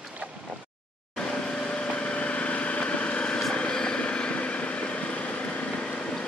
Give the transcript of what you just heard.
(no speech)